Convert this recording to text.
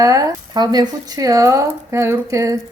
다음에 후추요. 그냥 이렇게.